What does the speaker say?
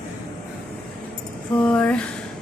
For